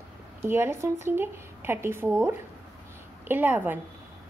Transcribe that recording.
ये वाला सेंस लेंगे 34 11।